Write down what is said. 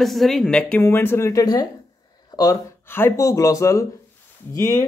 necessary नेक के movement से related है, और हाइपोग्लोसल ये